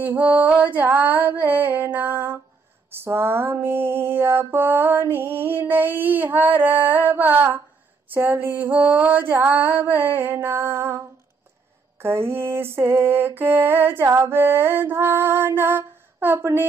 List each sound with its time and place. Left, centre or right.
0.0 s mantra: right
12.0 s mantra: right